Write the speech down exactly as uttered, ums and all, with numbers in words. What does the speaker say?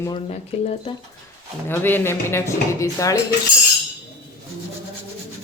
મોણ નાખેલા હતા અને હવે એને મીનાક્ષી દીદી સાળી લેશે.